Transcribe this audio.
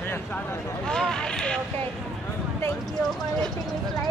Oh, I see. Okay. Thank you for letting me play.